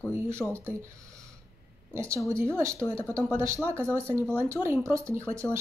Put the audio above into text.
И желтый. Я сначала удивилась, что это, потом подошла, оказалось, они волонтеры, им просто не хватило.